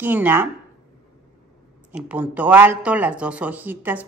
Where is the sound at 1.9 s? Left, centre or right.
Centre.